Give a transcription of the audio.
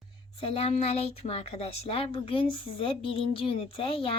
Selamünaleyküm arkadaşlar. Bugün size birinci ünite yani